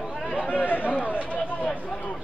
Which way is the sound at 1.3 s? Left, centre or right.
Left.